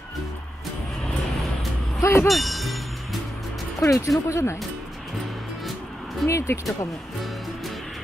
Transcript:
あ、やばい。これうちの子じゃない？見えてきたかも。